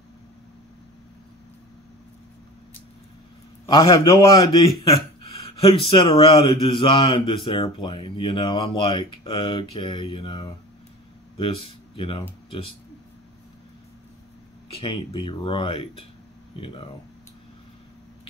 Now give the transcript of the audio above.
I have no idea who sat around and designed this airplane. You know, I'm like, okay, you know, this, you know, just can't be right, you know.